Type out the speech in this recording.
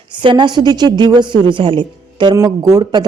सणासुदीचे दिवस सुरू झालेत, तर मग गोड पदार्थ.